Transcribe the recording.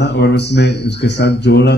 और उसमें उसके साथ जोड़ा।